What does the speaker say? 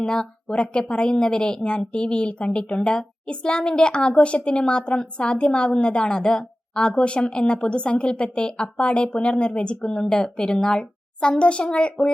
എന്ന് ഉറക്കെ പറയുന്നവരെ ഞാൻ ടിവിയിൽ കണ്ടിട്ടുണ്ട്. ഇസ്ലാമിന്റെ ആഘോഷത്തിന് മാത്രം സാധ്യമാകുന്നതാണത്. ആഘോഷം എന്ന പൊതുസങ്കല്പത്തെ അപ്പാടെ പുനർനിർവചിക്കുന്നുണ്ട് പെരുന്നാൾ. സന്തോഷങ്ങൾ.